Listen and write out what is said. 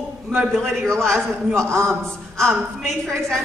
Mobility relies on your arms. For me, for example,